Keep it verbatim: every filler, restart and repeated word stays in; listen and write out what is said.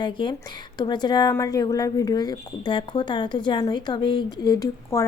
আগে। তোমরা যারা আমার রেগুলার ভিডিও দেখো তারা তো জানোই, তবে এই রেডি করা।